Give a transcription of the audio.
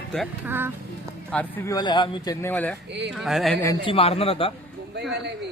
हा. RCB वाले, मी चेन्नईवाले आहे. यांची मारणार आता.